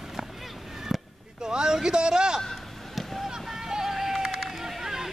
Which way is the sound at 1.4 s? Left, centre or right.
Right.